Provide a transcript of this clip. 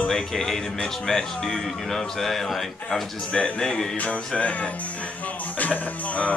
AKA the Mitch Match dude, you know what I'm saying? Like, I'm just that nigga, you know what I'm saying?